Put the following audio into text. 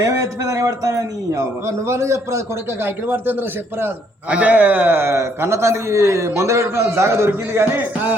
ఏమి ఎత్తిపోయిందని పడతానని. నువ్వని చెప్పరాదు కొడుకు, అగ్గి పడుతుందిరా చెప్పరాదు. అంటే కన్న తండ్రి బొంద పెట్టుకున్న జాగా దొరికింది కానీ.